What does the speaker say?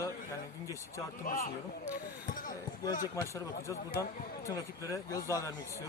Yani gün geçtikçe arttığını düşünüyorum. Gelecek maçlara bakacağız. Buradan bütün rakiplere gözdağı vermek istiyorum.